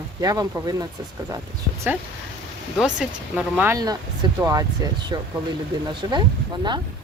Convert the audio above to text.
Я вам повинна це сказати, що це досить нормальна ситуація, що коли людина живе, вона